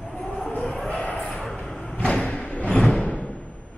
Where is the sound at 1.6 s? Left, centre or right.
Left.